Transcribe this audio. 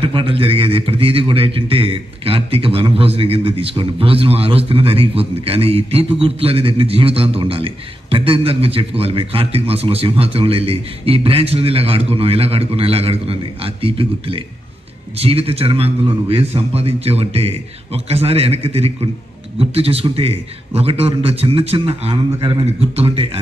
పాటలు జరిగేది ప్రతిదీ కూడా ఏంటంటే కార్తీక వనభోజనం కింద తీసుకోండి. భోజనం ఆ రోజు తిన్నది అరిగిపోతుంది, కానీ ఈ తీపి గుర్తులు అనేది ఏంటంటే జీవితాంతం ఉండాలి. పెద్ద ఇందాక మీరు చెప్పుకోవాలి, మేము కార్తీక మాసంలో సింహాచలంలో వెళ్ళి ఈ బ్రాంచ్లో ఇలాగ ఆడుకున్నాం, ఇలాగ ఆడుకున్నాం, ఇలాగ ఆడుకున్నాం అని. ఆ తీపి గుర్తులే జీవిత చరమాంగంలో నువ్వేం సంపాదించావంటే ఒక్కసారి వెనక్కి తిరిగి గుర్తు చేసుకుంటే ఒకటో రెండో చిన్న చిన్న ఆనందకరమైన గుర్తులుంటే.